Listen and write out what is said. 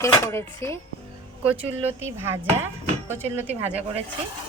করেছি কচুরলতি ভাজা, কচুরলতি ভাজা করেছি।